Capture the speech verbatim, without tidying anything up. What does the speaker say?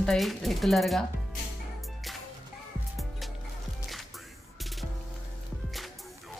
ఉంటాయి రెగ్యులర్గా.